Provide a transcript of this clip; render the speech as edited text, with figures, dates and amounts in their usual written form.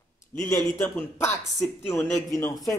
Li lè li tan pou n pa aksepte yon nèg vin an fè.